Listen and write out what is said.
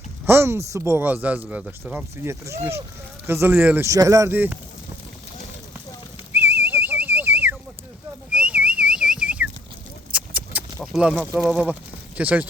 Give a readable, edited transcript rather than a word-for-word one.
Hamısı boğazdır əziz qardaşlar. Hamısı yetişmiş qızıl yerli eşəklərdir. Bax bunların hamısı bax bax bax. Keçən.